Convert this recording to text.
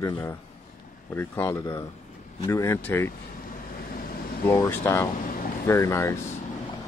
In a, what do you call it, a new intake, blower style. Very nice.